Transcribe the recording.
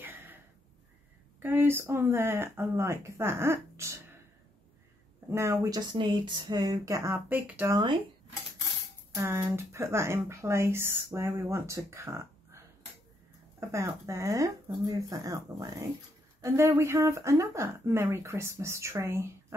Goes on there like that. Now we just need to get our big die and put that in place where we want to cut. About there. We'll move that out the way. And there we have another Merry Christmas tree.